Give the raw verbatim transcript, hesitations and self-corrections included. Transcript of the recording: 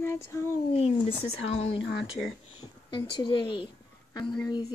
That's Halloween. This is Halloween Haunter, and today I'm gonna review.